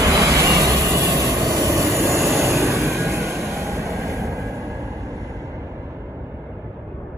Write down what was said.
(no speech)